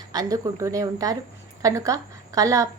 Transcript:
అందుకుంటూనే ఉంటారు. కనుక కళ.